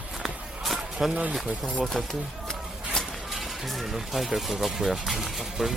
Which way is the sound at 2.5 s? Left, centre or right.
Centre.